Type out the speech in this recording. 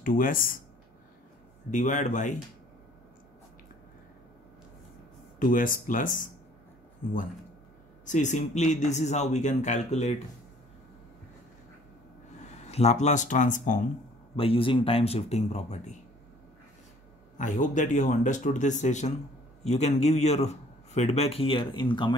2s divided by 2s plus 1. See, simply this is how we can calculate Laplace transform by using time shifting property. I hope that you have understood this session. You can give your feedback here in comment.